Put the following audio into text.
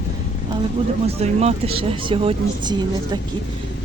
Але будемо здоймати ще сьогодні ціни такі.